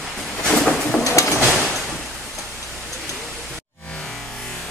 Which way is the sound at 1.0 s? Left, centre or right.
Left.